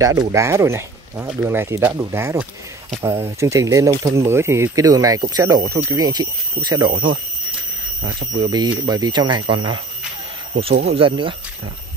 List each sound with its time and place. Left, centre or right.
0.0 s speech: centre
8.0 s speech: centre
10.9 s speech: centre